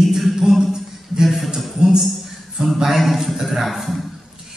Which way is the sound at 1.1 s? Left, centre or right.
Centre.